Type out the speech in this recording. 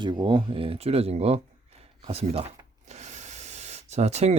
줄여진 것 같습니다. 자, 책.